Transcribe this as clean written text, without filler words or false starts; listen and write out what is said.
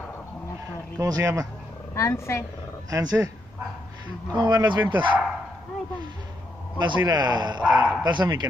¿Cómo se llama? Anse. ¿Anse? ¿Cómo van las ventas? Ahí van. ¿Vas a ir vas a mi canal?